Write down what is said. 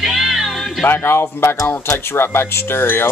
Back off and back on takes you right back to stereo.